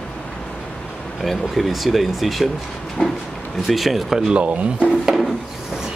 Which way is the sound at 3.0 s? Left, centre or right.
Centre.